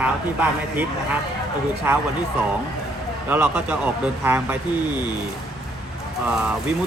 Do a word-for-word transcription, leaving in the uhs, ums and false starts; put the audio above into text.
ช้าที่บ้านแม่ทิพย์นะครับ ก็คือเช้าวันที่ สอง แล้วเราก็จะออกเดินทางไปที่ เอ่อวิมุ